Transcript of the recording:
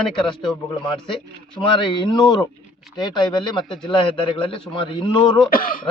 ರಸ್ತೆ ಉಬ್ಬುಗಳು ಮಾಡಿಸಿ ಸುಮಾರು 200 ಸ್ಟೇಟ್ ಹೈವೇಲಿ ಮತ್ತು ಜಿಲ್ಲಾ ಹೆದ್ದಾರಿಗಳಲ್ಲಿ ಸುಮಾರು 200.